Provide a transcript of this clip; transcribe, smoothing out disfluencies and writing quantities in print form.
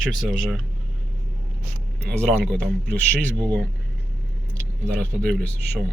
Вже. Зранку там плюс 6 було. Зараз подивлюсь, що.